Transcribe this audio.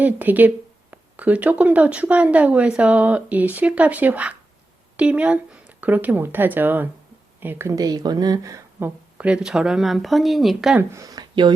되게 조금 더 추가한다고 해서 이 실값이 확 뛰면 그렇게 못하죠. 예, 근데 이거는 뭐 그래도 저렴한 편이니까.